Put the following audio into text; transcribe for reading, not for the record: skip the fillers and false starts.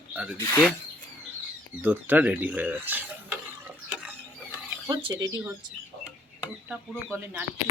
আর এদিকে দুধটা রেডি হয়ে গেছে। হচ্ছে, রেডি হচ্ছে। দুধটা পুরো গলে না, আর একটু।